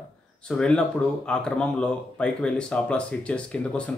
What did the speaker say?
So వెళ్ళినప్పుడు ఆ క్రమంలో పైకి వెళ్ళి stop loss hit చేసి కిందకు వస్తున్న.